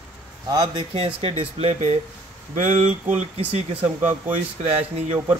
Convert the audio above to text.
आप देखें इसके डिस्प्ले पे बिल्कुल किसी किस्म का कोई स्क्रैच नहीं है। ऊपर।